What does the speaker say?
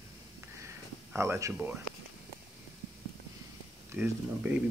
Holla at your boy. Here's my baby.